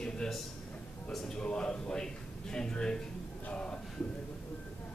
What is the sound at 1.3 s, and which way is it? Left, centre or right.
A man's voice, centre.